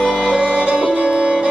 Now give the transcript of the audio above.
(no speech)